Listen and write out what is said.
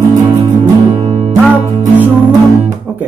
Up, show up. Okay.